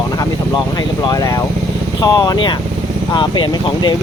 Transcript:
นะครับ มีสำรองให้เรียบร้อยแล้ว ท่อเนี่ย เปลี่ยนเป็นของเด